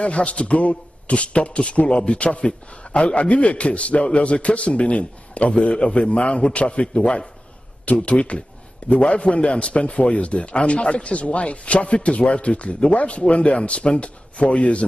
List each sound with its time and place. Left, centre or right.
0.0 s a man's voice: left
7.8 s a man's voice: left